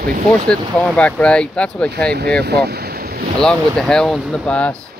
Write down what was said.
My first little thornback ray, that's what I came here for, along with the hounds and the bass.